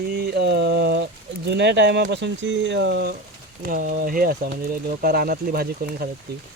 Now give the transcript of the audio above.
ही जुन्या टायमापासूनची हे असा, म्हणजे लोक रानातली भाजी करून खातात ती.